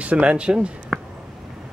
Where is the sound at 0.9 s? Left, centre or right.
Centre.